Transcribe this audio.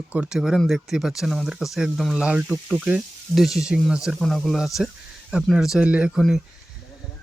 করতে পারেন। দেখতেই পাচ্ছেন আমাদের কাছে একদম লাল টুকটুকে দেশি শিং মাছের পোনাগুলো আছে। আপনারা চাইলে এখনই।